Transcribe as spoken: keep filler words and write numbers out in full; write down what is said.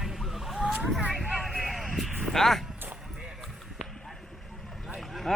ฮะ